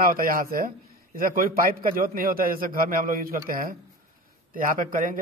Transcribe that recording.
होता है यहाँ से, इसे कोई पाइप का जरूरत नहीं होता है जैसे घर में हम लोग यूज करते हैं। तो यहाँ पे करेंगे।